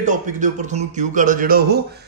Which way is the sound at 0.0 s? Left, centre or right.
Right.